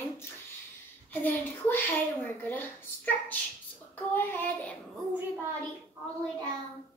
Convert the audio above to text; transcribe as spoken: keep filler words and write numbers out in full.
And then go ahead and we're gonna stretch. So go ahead and move your body all the way down.